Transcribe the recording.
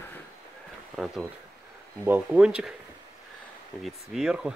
А тут балкончик, вид сверху.